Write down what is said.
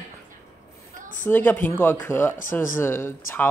吃一个苹果壳，是不是超？